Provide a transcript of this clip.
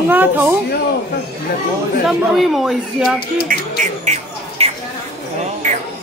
Nga tho Dampui mawi zia khi.